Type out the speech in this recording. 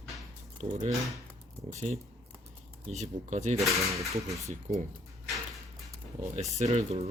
속도를 50, 25까지 내려가는 것도 볼 수 있고 S를 눌러.